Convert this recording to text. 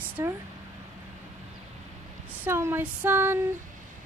So my son.